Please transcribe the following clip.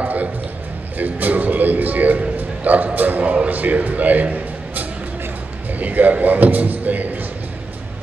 His beautiful ladies here. Dr. Brimhall is here tonight, and he got one of those things.